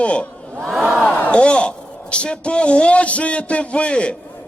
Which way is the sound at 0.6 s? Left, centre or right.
Centre.